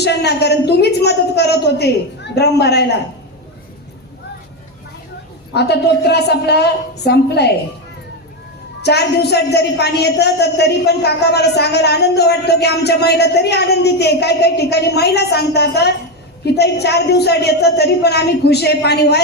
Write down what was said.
पुरुषांना, कारण तुम्हीच मदत करत होते ड्रम भरायला. आता तो त्रास आपला संपलाय. 4 दिवसात जरी पाणी येतं तर तरी पण काका, मला सांगायला आनंद वाटतो की आमच्या महिला तरी आनंदित आहे. काही काही ठिकाणी महिला सांगतात की ताई, 4 दिवसात येतं तरी पण आम्ही खुश आहे, पाणी वाया.